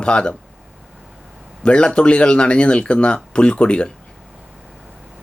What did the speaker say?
പ്രഭാതം, വെള്ളത്തുള്ളികൾ നനഞ്ഞു നിൽക്കുന്ന പുൽക്കൊടികൾ.